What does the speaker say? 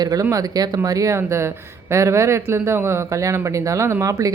அதுக்கேற்ற மாதிரியே அந்த வேறு வேறு இடத்துலேருந்து அவங்க கல்யாணம் பண்ணியிருந்தாலும் அந்த மாப்பிள்ளைக்கு.